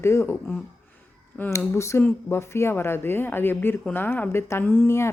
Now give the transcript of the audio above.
புஸ்ஸுன்னு பஃபியாக வராது. அது எப்படி இருக்கும்னா அப்படியே தண்ணியாக.